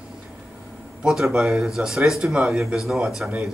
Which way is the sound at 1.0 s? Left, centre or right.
Centre.